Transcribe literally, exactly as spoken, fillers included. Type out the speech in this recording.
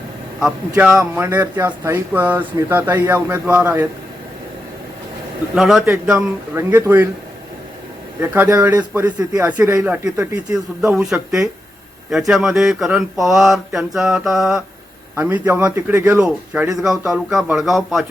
आमच्या अंमळनेरच्या स्थायिक अ, स्मिताताई या उमेदवार आहेत. लढत एकदम रंगीत होईल. एखाद्या वेळेस परिस्थिती अशी राहील, अटीतटीची सुद्धा होऊ शकते. याच्यामध्ये करण पवार त्यांचा आता आम्ही जेव्हा तिकडे गेलो, चाळीसगाव तालुका, भडगाव पाच.